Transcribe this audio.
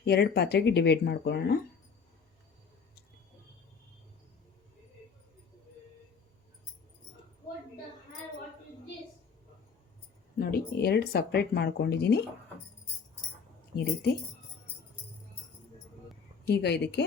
ಎರಡು ಪಾತ್ರೆಗೆ ಡಿವೈಡ್ ಮಾಡ್ಕೊಳ್ಳೋಣ. ನೋಡಿ, ಎರಡು ಸಪ್ರೇಟ್ ಮಾಡ್ಕೊಂಡಿದ್ದೀನಿ ಈ ರೀತಿ. ಈಗ ಇದಕ್ಕೆ